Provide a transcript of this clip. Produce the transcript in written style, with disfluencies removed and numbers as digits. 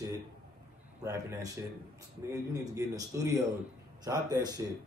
Shit, rapping that shit. Nigga, you need to get in the studio, drop that shit.